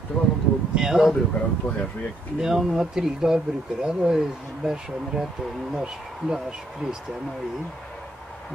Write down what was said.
Det var noen to gardbrukere på her som gikk. Ja, vi var tre gardbrukere. Det var Berson Rette, Lars Christian og jeg.